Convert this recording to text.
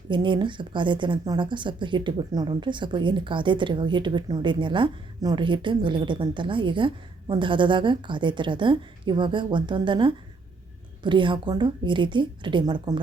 ಎಣ್ಣೆನು ಸ್ವಲ್ಪ ಕಾದೈತೇನಂತ ನೋಡೋಕೆ ಸ್ವಲ್ಪ ಹಿಟ್ಟು ಬಿಟ್ಟು ನೋಡೋಣ ರೀ. ಸ್ವಲ್ಪ ಎಣ್ಣೆ ಕಾದೈತೆ ರೀ. ಇವಾಗ ಹಿಟ್ಟು ಬಿಟ್ಟು ನೋಡಿದ್ನೆಲ್ಲ ನೋಡಿರಿ, ಹಿಟ್ಟು ಮೇಲುಗಡೆ ಬಂತಲ್ಲ. ಈಗ ಒಂದು ಹದದಾಗ ಕಾದೈತೆ ಅದು. ಇವಾಗ ಒಂದೊಂದನ್ನು ಪುರಿ ಹಾಕ್ಕೊಂಡು ಈ ರೀತಿ ರೆಡಿ ಮಾಡ್ಕೊಂಬಿಡ.